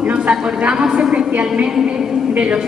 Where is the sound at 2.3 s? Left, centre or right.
Right.